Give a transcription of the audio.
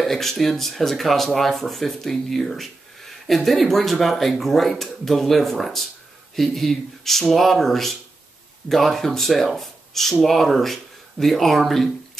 Extends Hezekiah's life for 15 years. And then he brings about a great deliverance. He slaughters God himself, slaughters the army.